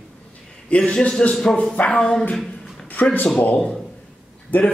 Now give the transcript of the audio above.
It's just this profound principle that